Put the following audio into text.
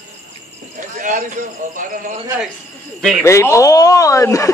Si Aris, oh. O, para mga guys. Vape on!